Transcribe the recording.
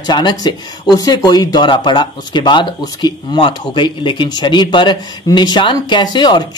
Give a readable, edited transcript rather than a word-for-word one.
अचानक से उसे कोई दौरा पड़ा, उसके बाद उसकी मौत हो गई। लेकिन शरीर पर निशान कैसे और